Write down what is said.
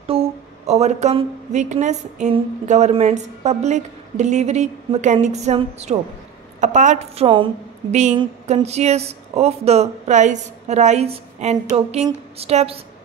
To overcome weakness in government's public delivery mechanism. Stop. Apart from being conscious of the price rise and taking steps.